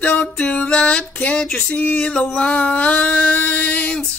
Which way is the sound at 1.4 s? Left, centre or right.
Centre.